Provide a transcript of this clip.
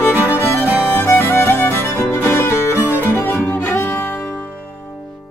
(no speech)